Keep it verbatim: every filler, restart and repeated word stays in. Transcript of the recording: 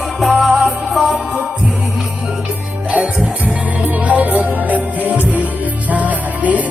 ตามฟ้องทุกที แต่ที่จริงแล้วผมเต็มที่ ชาตินี้